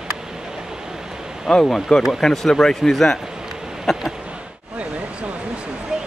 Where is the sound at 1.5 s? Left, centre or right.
Centre.